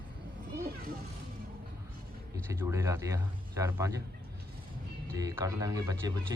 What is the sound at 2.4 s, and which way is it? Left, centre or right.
A man's voice, centre.